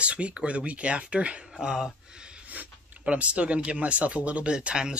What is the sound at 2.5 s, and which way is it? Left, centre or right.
Speech, right.